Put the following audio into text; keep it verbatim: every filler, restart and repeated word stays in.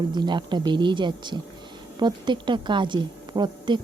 দিন রাগটা বেরিয়ে যাচ্ছে। প্রত্যেকটা কাজে, প্রত্যেক।